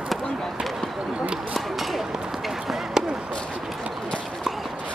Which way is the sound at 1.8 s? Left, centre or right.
Centre.